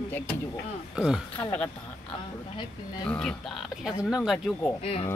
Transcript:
제끼주고 칼라가 다 앞으로 다 해피네. 이렇게 딱 해서 넣어가지고.